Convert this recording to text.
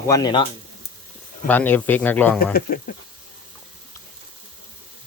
วันนี่เนาะ บ้านเอฟเฟกต์นักร้องมา